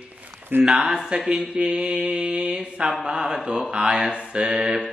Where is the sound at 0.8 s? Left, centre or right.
Centre.